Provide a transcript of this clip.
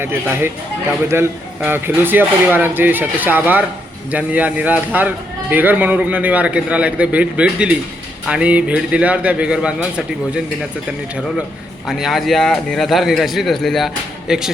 येत आहे. त्याबद्दल खिलोसिया परिवारांचे शतशः आभार, ज्यांनी या निराधार बेघर मनोरुग्ण निवारा केंद्राला एकदा भेट भेट दिली आणि भेट दिल्यावर त्या बेघर बांधवांसाठी भोजन देण्याचं त्यांनी ठरवलं आणि आज या निराधार निराश्रित असलेल्या 100.